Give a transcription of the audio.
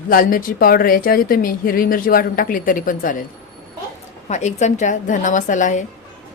लाल मिरची पावडर, याच्याआधी तुम्ही हिरवी मिरची वाटून टाकली तरी पण चालेल. हा 1 चमचा धना मसाला आहे.